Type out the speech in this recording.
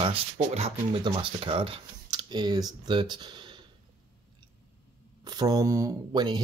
What would happen with the Mastercard is that from when it